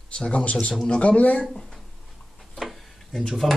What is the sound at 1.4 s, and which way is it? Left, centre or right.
Speech, centre.